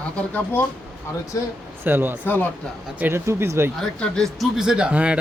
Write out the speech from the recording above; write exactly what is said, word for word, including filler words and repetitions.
হাতার কাপড় আর হচ্ছে সালোয়ার। সালোয়ারটা। আচ্ছা, এটা টু পিস ভাই। আরেকটা dress two piece এটা। হ্যাঁ।